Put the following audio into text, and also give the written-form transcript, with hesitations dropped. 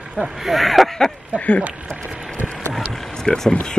Let's get some.